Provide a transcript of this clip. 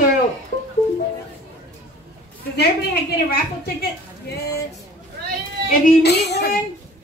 So, does everybody get a raffle ticket? Yes. If you need one,